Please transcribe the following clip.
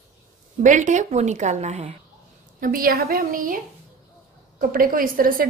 Belt है वो निकालना है। अभी यहाँ पे हमने ये कपड़े को इस तरह से